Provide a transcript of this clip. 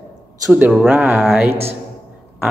To the right.